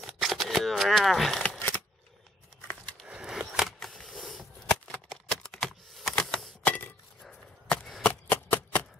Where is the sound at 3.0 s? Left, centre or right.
Centre.